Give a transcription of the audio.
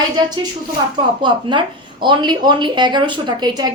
যাচ্ছে শুধুমাত্র আপু আপনার অনলি 1100 টাকা। এটা।